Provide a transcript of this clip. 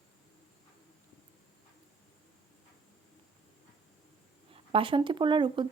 বাসন্তী পোলাওর উপর।